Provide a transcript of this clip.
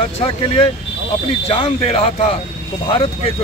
रक्षा के लिए अपनी जान दे रहा था, तो भारत के जो